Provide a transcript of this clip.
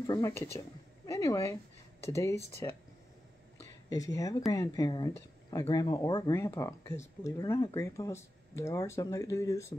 From my kitchen. Anyway, today's tip. If you have a grandparent, a grandma or a grandpa, because believe it or not, grandpas, there are some that do some